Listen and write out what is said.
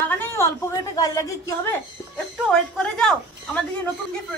বাগানে এই অল্প কয়েকটা গাছ লাগিয়ে কি হবে, একটু ওয়েট করে যাও। আমাদের যে নতুন যে